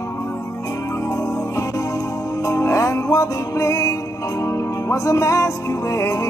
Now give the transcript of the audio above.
And what they played was a masquerade.